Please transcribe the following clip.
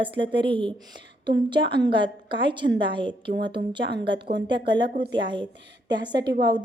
असलं तरीही तुमच्या अंगात काय छंद आहेत किंवा तुमच्या अंगात कोणत्या कलाकृती आहेत त्यासाठी वाव.